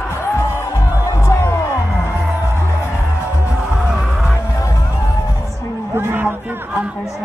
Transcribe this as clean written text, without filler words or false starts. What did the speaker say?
Sri Gubernur Haokip,